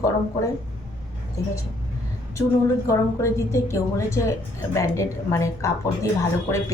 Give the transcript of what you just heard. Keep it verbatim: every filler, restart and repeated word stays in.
গরম করে, ঠিক আছে, চুন হলুদ গরম করে দিতে। কেউ বলেছে ব্যান্ডেড মানে কাপড় দিয়ে ভালো করে।